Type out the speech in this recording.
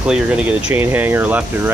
You're going to get a chain hanger left and right.